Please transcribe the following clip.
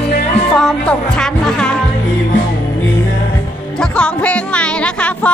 ฟอร์มตกชั้นนะคะ เจ้าของเพลงใหม่นะคะฟอ